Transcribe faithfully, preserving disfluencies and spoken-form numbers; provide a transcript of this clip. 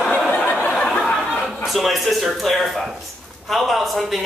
So my sister clarifies, how about something